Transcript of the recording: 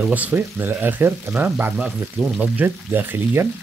الوصفة من الآخر، تمام، بعد ما أخذت لون ونضجت داخليا.